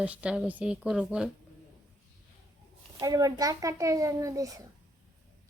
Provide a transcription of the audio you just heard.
10টা কইছি করুকুন। এবার দাগ কাটার জন্য দিছো।